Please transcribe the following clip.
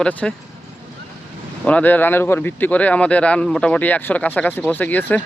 করেছে। ওনাদের রানের উপর ভিত্তি করে আমাদের রান মোটামুটি 100-র কাছাকাছি পৌঁছে গিয়েছে।